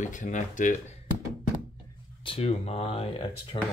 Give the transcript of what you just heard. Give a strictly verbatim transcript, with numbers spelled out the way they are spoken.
Connect it to my external.